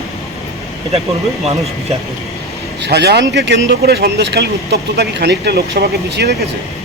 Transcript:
এটা করবে, মানুষ বিচার করবে। শাহজাহানকে কেন্দ্র করে সন্দেশখালীর উত্তপ্ততা কি খানিকটা লোকসভাকে পিছিয়ে রেখেছে?